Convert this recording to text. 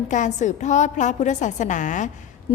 การสืบทอดพระพุทธศาสนา